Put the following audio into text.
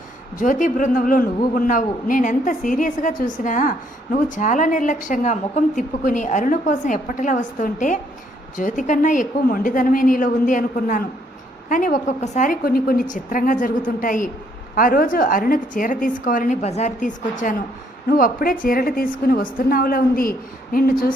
జ్యోతి బృందంలో నువ్వు ఉన్నావు. నేనెంత సీరియస్గా చూసినా నువ్వు చాలా నిర్లక్ష్యంగా ముఖం తిప్పుకుని అరుణ కోసం ఎప్పటిలా వస్తుంటే జ్యోతి కన్నా ఎక్కువ మొండితనమే నీలో ఉంది అనుకున్నాను. కానీ ఒక్కొక్కసారి కొన్ని కొన్ని చిత్రంగా జరుగుతుంటాయి. ఆ రోజు అరుణకి చీర తీసుకోవాలని బజారు తీసుకొచ్చాను. నువ్వు అప్పుడే చీరలు తీసుకుని వస్తున్నావులా ఉంది. నిన్ను చూసి.